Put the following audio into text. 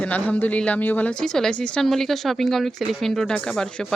আলহামদুলিল্লাহ, আমিও ভালো আছি। চলে আসি Eastern Mallika shopping complex, Elephant Road, Dhaka 1205।